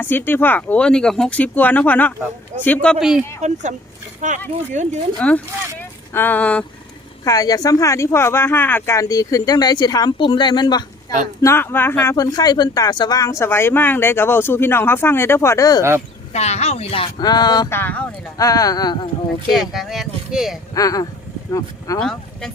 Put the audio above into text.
50ติพ่อโอ้อันนี้ก็60กว่าเนาะพ่อเนาะ10กว่าปี คนสัมภาษณ์อยู่ยืนยืน เออค่ะ อยากสัมภาษณ์ที่พ่อว่าห้าอาการดีขึ้นจังไดสิถามปุ่มได้แม่นบ่ ครับ เนาะว่าหาเพิ่นไข้เพิ่นตาสว่างสวัยมากได้ก็เว้าสู่พี่น้องเฮาฟังได้เด้อพ่อเด้อ ครับ ตาเฮานี่ล่ะ อ่า เบิ่งตาเฮานี่ล่ะ โอเค แจ้งกันแม่นโอเค เนาะเอา เอาจัง